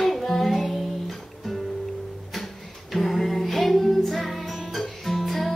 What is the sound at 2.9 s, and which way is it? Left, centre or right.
Music, centre.